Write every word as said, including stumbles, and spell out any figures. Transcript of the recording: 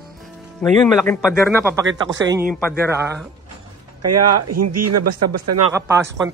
Ngayon, malaking pader na. Papakita ko sa inyo yung pader ha. Kaya hindi na basta-basta nakakapasok ang